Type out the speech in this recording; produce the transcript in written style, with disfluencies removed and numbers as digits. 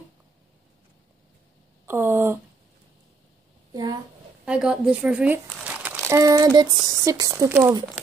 Yeah, I got this for free, and it's 6 to 12.